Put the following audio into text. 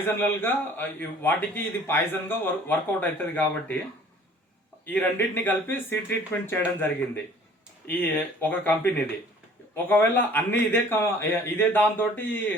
పాయిజన్గా వాటికి ఇది పాయిజన్గా వర్కౌట్ అవుతుంది కాబట్టి ఈ రెండింటిని కలిపి సీడ్ ట్రీట్మెంట్ చేయడం జరిగింది ఈ ఒక కంపెనీది. ఒకవేళ అన్ని ఇదే దాంతో.